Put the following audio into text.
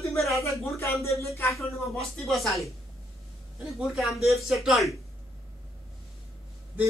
राजा गुणकामदेवले काठमाडौँमा बस्ती बसाले, होइन, गुणकामदेव सेटल्ड। The